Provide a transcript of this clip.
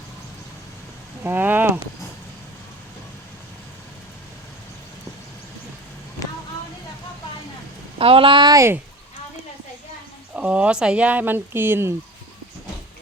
อ้าว เอานี่แหละเข้าไปน่ะ เอาอะไร เอานี่แหละใส่ย่างมัน อ๋อ ใส่หญ้าให้มันกิน